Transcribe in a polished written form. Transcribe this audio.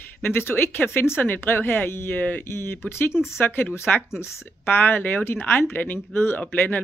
Men hvis du ikke kan finde sådan et brev her i butikken, så kan du sagtens bare lave din egen blanding ved at blande.